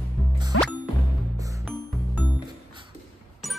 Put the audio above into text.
(no speech)